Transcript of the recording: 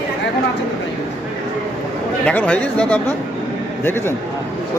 এখন আছে তো তাই। দেখানো হয়ে গেছে দাদা আপনার? দেখেছেন?